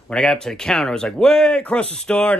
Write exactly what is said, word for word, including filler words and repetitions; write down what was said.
When I got up to the counter, I was like, way across the store.